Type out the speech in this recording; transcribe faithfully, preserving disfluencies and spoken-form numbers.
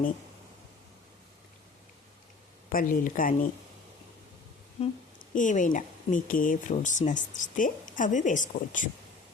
పల్లీలు కానీ, ఏవైనా మీకు ఏ ఫ్రూట్స్ నచ్చితే అవి వేసుకోవచ్చు.